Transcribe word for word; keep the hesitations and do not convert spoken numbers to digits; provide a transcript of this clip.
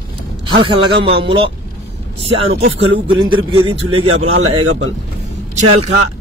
Halkan laga maamulo si aanu qof kale u gelin. Derbigeeda intuu leegyahay bal hala eega bal jeelka.